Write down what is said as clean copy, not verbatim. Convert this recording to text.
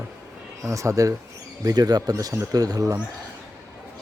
ছাদের ভিডিওটা আপনাদের সামনে তুলে ধরলাম।